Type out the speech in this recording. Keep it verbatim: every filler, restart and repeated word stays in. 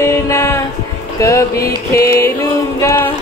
ना कभी खेलूंगा।